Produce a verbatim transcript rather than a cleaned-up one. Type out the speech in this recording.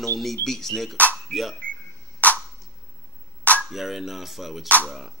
On these beats, nigga. Yep. You already know I fuck with you, Rob.